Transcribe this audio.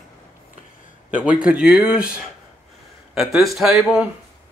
that we could use at this table.